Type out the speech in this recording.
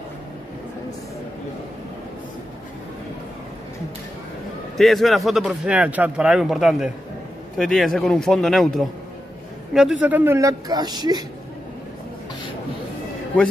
Tiene que ser una foto profesional, chat, para algo importante. Entonces tiene que ser con un fondo neutro. Me la estoy sacando en la calle.